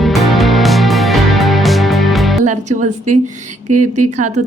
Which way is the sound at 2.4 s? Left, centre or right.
Right.